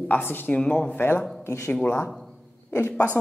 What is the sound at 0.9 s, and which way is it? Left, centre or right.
Speech, left.